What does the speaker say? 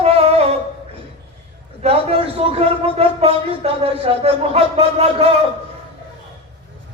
যাদের চোখের মধ্যে পানি তাদের সাথে মোহাব্বত রাখো।